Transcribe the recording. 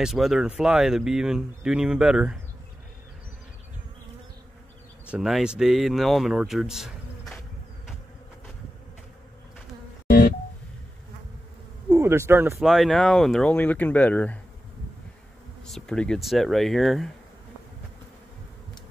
Nice weather and fly, they'll be even doing even better. It's a nice day in the almond orchards. Ooh, they're starting to fly now and they're only looking better. It's a pretty good set right here.